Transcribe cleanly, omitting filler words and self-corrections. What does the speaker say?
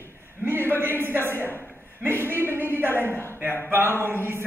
Mir übergeben Sie das Heer. Mich lieben die Niederländer. Erbarmung hieß.